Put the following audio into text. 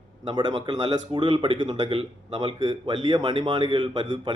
നമ്മുടെ മക്കൾ നല്ല സ്കൂളുകളിൽ പഠിക്കുന്നുണ്ടെങ്കിൽ നമ്മൾക്ക് വലിയ മണിമാളികകൾ.